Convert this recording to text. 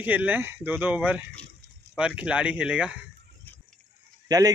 खेल रहे हैं, 2-2 ओवर पर खिलाड़ी खेलेगा। चले।